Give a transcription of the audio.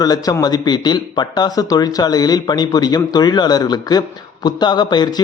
லட்சம் மதிப்பீட்டில் பட்டாசு தொழிற்சாலைகளில் பணிபுரியும் தொழிலாளர்களுக்கு புத்தாக்க பயிற்சி.